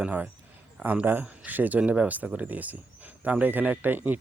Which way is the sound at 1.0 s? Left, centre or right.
Right.